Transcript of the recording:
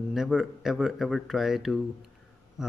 Never ever ever try to